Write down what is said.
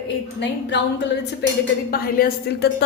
येत नाही. ब्राऊन कलरचे पेढे कधी पाहिले असतील तर.